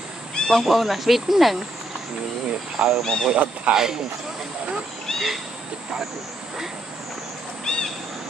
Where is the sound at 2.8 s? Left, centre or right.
Centre.